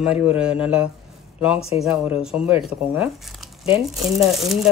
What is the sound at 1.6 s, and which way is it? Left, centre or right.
Speech, centre.